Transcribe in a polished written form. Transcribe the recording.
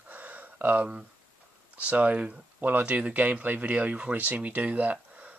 So when I do the gameplay video, you'll probably see me do that.